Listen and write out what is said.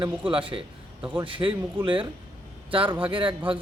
মুকুল আসে, তখন সেই মুকুলের 4 ভাগের 1 ভাগ।